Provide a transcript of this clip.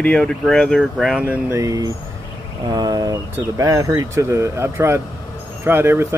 Together, grounding the to the battery, to the, I've tried everything.